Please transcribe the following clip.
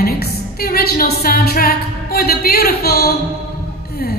The original soundtrack, or the beautiful.